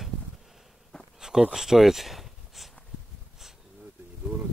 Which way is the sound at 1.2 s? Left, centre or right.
Centre.